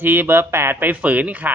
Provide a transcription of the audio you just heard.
ทีเบอร์ 8 ไปฝืนขา